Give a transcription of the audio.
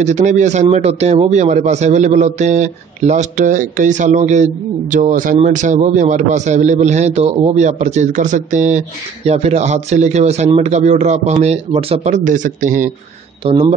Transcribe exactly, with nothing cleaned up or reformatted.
जितने भी असाइनमेंट होते हैं वो भी हमारे पास अवेलेबल होते हैं। लास्ट कई सालों के जो असाइनमेंट्स हैं वो भी हमारे पास अवेलेबल हैं, तो वो भी आप परचेज़ कर सकते हैं, या फिर हाथ से लिखे हुए असाइनमेंट का भी ऑर्डर आप हमें व्हाट्सएप पर दे सकते हैं। तो नंबर।